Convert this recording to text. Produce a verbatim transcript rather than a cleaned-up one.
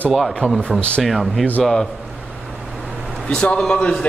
A lot coming from Sam. He's uh. If you saw the Mother's Day.